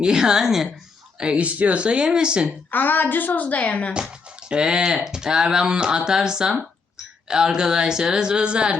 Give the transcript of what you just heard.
Yani istiyorsa yemesin. Ama acı sos da yemem. Eğer ben bunu atarsam arkadaşlara söz verdim.